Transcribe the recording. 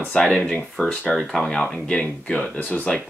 Side imaging first started coming out and getting good. This was like